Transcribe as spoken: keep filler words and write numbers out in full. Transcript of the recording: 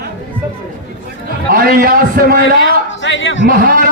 आणि या समयला महा.